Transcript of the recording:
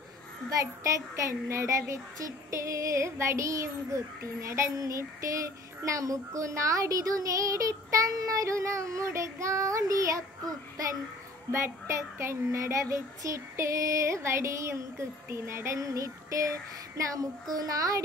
വട്ടക്കണ്ണട വെച്ചിട്ട് വടിയും കുത്തി നടന്നിട്ട് നമുക്കു നാടിതു നേടിത്തന്നൊരു നമ്മുടെ ഗാന്ധി അപ്പൂപ്പൻ. വട്ടക്കണ്ണട വെച്ചിട്ട് വടിയും കുത്തി നടന്നിട്ട് നമുക്കു നാടി.